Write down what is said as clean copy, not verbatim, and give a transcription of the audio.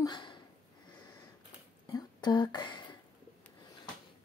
И вот так.